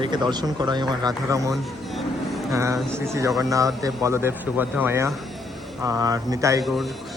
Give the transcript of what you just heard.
একে দর্শন করাই আমার রাধারমন, শ্রী শ্রী জগন্নাথ দেব, বলদেব, সুভদ্রা মায়া আর নিতাই গৌর।